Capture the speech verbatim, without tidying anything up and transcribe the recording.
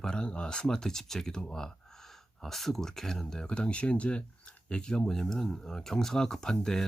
개발한 아, 스마트 집재기도 아, 아, 쓰고 이렇게 했는데요. 그 당시에 이제 얘기가 뭐냐면은 어, 경사가 급한데.